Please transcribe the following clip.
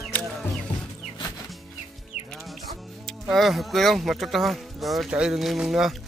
Ripengrang, matchotaha. Da cha·e ringe mingna.